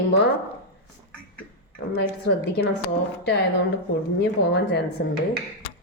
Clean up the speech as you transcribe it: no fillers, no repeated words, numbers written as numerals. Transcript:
ചെയ്യുമ്പോൾ നന്നായിട്ട് ശ്രദ്ധിക്കണം, സോഫ്റ്റ് ആയതുകൊണ്ട് പൊടിഞ്ഞ് പോവാൻ ചാൻസ് ഉണ്ട്.